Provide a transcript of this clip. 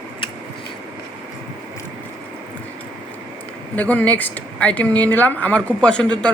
দেখুন next item নিয়ে নিলাম, আমার খুব পছন্দের।